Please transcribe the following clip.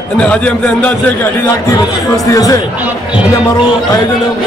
અને આજે અમને અંદાજ છે કે 2.5 લાખથી વધારે વસ્તી હશે અને અમારું આયોજન.